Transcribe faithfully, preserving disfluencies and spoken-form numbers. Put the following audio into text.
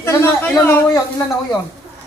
Ilan na, ilan na ho yun? Ilan na ho yun?